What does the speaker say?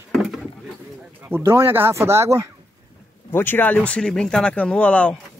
O drone, a garrafa d'água. Vou tirar ali o cilibrim que tá na canoa lá, ó.